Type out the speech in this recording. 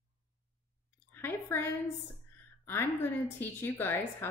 Hi friends, I'm going to teach you guys how